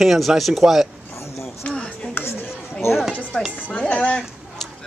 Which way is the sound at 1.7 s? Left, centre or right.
Left.